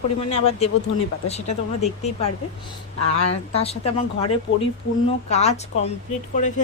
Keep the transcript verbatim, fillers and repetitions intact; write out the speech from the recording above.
পরিমাণে আবার দেবো ধনে পাতা, সেটা তোমরা দেখতেই পারবে। আর তার সাথে আমার ঘরে পরিপূর্ণ কাজ কমপ্লিট করে।